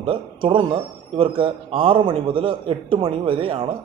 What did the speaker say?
തുടർന്ന് ഇവർക്ക് 6 മണി മുതൽ 8 മണി വരെയാണ്.